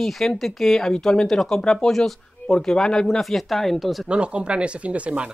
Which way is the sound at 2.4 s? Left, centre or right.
Centre.